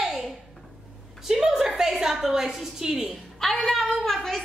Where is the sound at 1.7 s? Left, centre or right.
Centre.